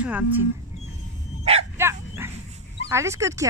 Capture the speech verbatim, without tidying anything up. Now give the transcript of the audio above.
Anziehen. Ja, alles gut, Chiara.